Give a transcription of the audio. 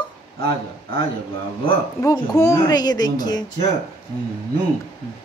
आजा आजा बाबा, वो घूम रही है देखिए। बच्चा।